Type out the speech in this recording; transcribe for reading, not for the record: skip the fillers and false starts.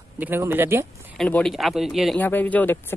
देखने को मिल जाती है। एंड बॉडी आप ये यहाँ पे भी जो देख सकते।